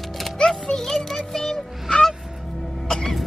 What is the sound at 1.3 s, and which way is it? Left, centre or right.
Speech, centre.